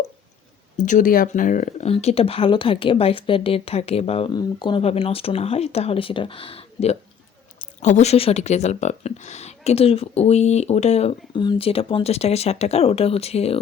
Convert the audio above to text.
যদি আপনার কিটটা ভালো থাকে বা এক্সপায়ার ডেট থাকে বা কোনোভাবে নষ্ট না হয়, তাহলে সেটা অবশ্যই সঠিক রেজাল্ট পাবেন। কিন্তু ওটা যেটা 50 টাকা 60 টাকার, ওটা হচ্ছে।